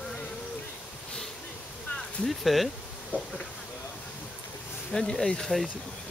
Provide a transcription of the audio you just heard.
Lief, hè? En die eetgeest.